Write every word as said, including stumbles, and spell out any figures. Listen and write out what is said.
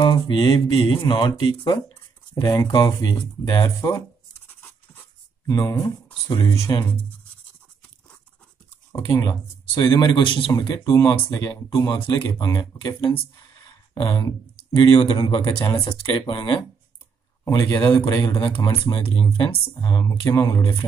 Of A B not equal rank of A, therefore no solution. ஓகேங்களா? So இது மாதிரி questions நம்மளுக்கு two மார்க்ஸில் K two மார்க்ஸில் கேட்பாங்க. Okay friends, வீடியோவை தொடர்ந்து பார்க்க சேனலை சப்ஸ்கிரைப் பண்ணுங்கள். உங்களுக்கு ஏதாவது குறைகள் இருந்தால் கமெண்ட்ஸ் மாதிரி தெரியுங்க ஃப்ரெண்ட்ஸ். முக்கியமாக உங்களுடைய ஃப்ரெண்ட்ஸ்.